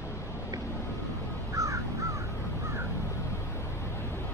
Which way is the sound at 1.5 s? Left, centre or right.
Right.